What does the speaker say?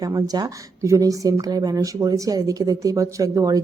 আমার যা, দুজনেই সেম কালার বেনারসি পরেছি। আর এদিকে দেখতেই পাচ্ছ একদম।